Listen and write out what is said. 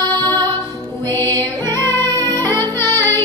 Wherever.